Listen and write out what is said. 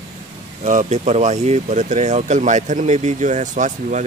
बेपरवाही बरत रहे हैं। और कल माइथन में भी जो है स्वास्थ्य विभाग।